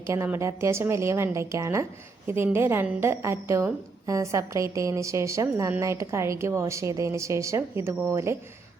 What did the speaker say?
നമ്മുടെ അത്യാവശ്യം വലിയ വെണ്ടയ്ക്കാണ്. ഇതിന്റെ രണ്ട് അറ്റവും സെപ്പറേറ്റ് ചെയ്തതിന് ശേഷം നന്നായിട്ട് കഴുകി വാഷ് ചെയ്തതിന് ശേഷം ഇതുപോലെ